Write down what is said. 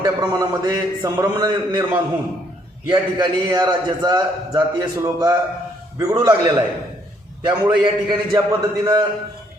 मोठ्या प्रमाणामध्ये संभ्रम निर्माण होऊन या ठिकाणी या राज्याचा जातीय सलोखा बिघडू लागलेला आहे. त्यामुळे या ठिकाणी ज्या पद्धतीनं